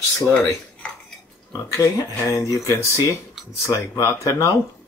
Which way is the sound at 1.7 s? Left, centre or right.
Left.